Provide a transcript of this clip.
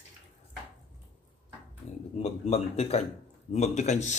Mầm tiết canh, mầm tiết canh.